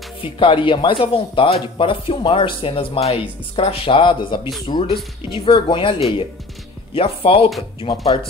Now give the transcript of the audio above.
Ficaria mais à vontade para filmar cenas mais escrachadas, absurdas e de vergonha alheia. E a falta de uma parte